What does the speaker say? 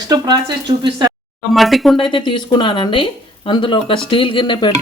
Next process చూపిస్తాను. మట్టి కుండ అయితే తీసుకున్నానండి. అందులో ఒక స్టీల్ గిన్నె.